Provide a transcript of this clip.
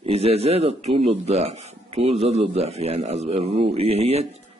إذا زاد الطول للضعف، الطول زاد للضعف، يعني ال rho e هيت.